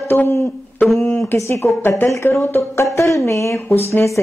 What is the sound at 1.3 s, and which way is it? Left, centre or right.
A woman's voice, left.